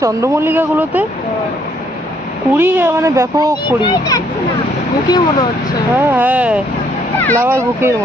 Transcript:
চন্দ্রমল্লিকাগুলোতে কুড়ি, মানে ব্যাপক কুড়ি। বুকে মনে হচ্ছে। হ্যাঁ হ্যাঁ, ফ্লাওয়ার বুকের।